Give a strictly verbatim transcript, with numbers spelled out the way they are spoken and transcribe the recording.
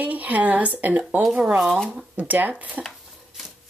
Has an overall depth.